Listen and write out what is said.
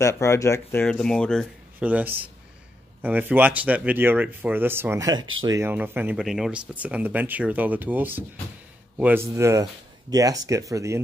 That project there, the motor for this. If you watched that video right before this one, actually, I don't know if anybody noticed, but sitting on the bench here with all the tools was the gasket for the